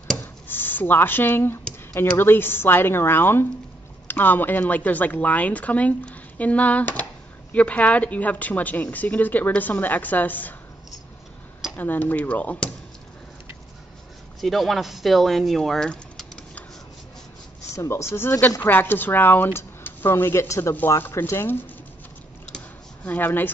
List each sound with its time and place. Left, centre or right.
0.2 s a woman's voice: left
11.7 s a woman's voice: left
14.4 s speech: centre
15.9 s typing: centre
17.7 s a woman's voice: left
23.0 s a woman's voice: left